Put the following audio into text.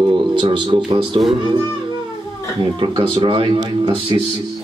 Church ko Pastor Prakash Rai, Ashish.